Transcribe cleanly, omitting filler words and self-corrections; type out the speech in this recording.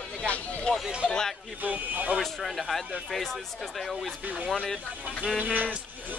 Black people always trying to hide their faces because they always be wanted.